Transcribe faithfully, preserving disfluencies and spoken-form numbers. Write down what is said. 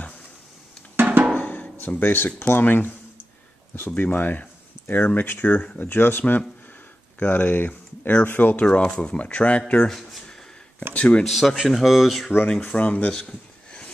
Some basic plumbing. This will be my air mixture adjustment. Got a air filter off of my tractor. Got two inch suction hose running from this.